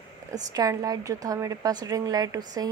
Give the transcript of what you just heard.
Stand light जो था मेरे पास, रिंग लाइट, उससे ही।